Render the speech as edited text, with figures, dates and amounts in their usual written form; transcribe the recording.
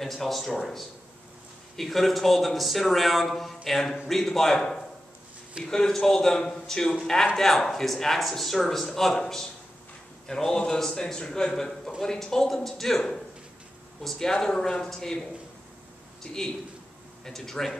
And tell stories. He could have told them to sit around and read the Bible. He could have told them to act out his acts of service to others. And all of those things are good, but what he told them to do was gather around the table to eat and to drink.